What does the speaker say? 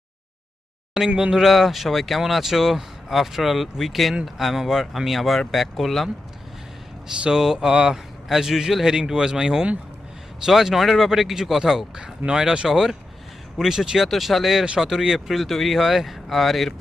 Morning বন্ধুরা, সবাই কেমন আছো? আফটার উইকেন্ড আমি আবার ব্যাক করলাম। So as usual heading towards my home. So আজ নয়ডার ব্যাপারে কিছু কথা হোক। নয়ডা শহর 1976 সালের 17ই এপ্রিল তৈরি হয়, আর এর